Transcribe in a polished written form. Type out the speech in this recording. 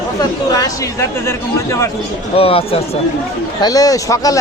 75, 80, যাতে যেরকম লইতে পারছি। ও আচ্ছা আচ্ছা, তাহলে সকালে।